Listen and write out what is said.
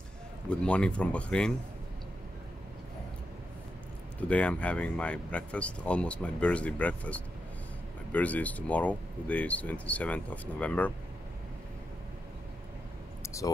Good morning from Bahrain. Today I'm having my breakfast, almost my birthday breakfast. My birthday is tomorrow. Today is 27th of November. So